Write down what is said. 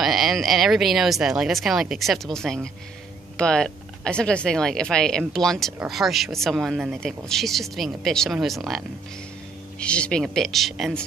And everybody knows that. Like, that's kind of like the acceptable thing. But I sometimes think, like, if I am blunt or harsh with someone, then they think, well, she's just being a bitch. Someone who isn't Latin. She's just being a bitch. And